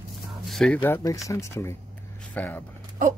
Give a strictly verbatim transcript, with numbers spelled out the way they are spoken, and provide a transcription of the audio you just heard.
See, that makes sense to me. Fab. Oh.